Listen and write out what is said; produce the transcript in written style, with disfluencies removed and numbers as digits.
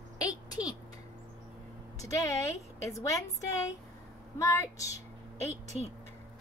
18th. Today is Wednesday, March 18th.